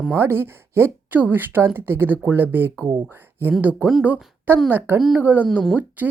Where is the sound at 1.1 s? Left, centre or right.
Right.